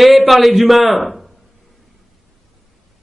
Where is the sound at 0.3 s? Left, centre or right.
Centre.